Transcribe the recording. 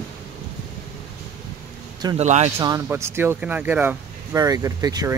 Turn the lights on, but still cannot get a very good picture.